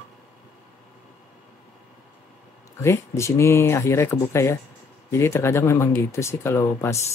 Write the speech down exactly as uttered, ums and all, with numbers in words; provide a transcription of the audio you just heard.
Oke, di sini akhirnya kebuka ya. Jadi terkadang memang gitu sih kalau pas.